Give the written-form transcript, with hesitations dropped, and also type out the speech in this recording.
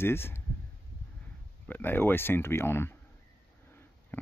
Is, but they always seem to be on them.